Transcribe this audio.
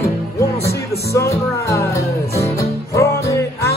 Wanna see the sunrise? Honey, I